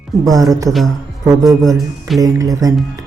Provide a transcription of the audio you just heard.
ಭಾರತದ ಪ್ರೊಬೆಬಲ್ ಪ್ಲೇಯಿಂಗ್ 11.